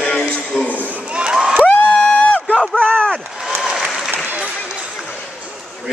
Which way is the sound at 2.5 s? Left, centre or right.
Centre.